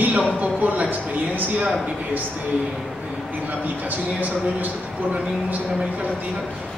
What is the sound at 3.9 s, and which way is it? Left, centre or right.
Speech, right.